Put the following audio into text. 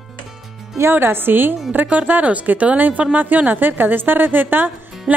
Y ahora sí, recordaros que toda la información acerca de esta receta la